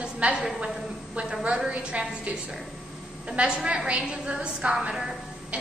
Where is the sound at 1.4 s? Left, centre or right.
Right.